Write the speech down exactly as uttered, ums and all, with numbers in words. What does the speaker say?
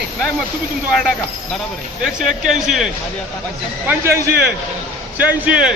नाही मग तुम्ही तुमचं वार टाका. बरोबर आहे. एकशे एक्क्याऐंशी, पंच्याऐंशी, शहाऐंशी.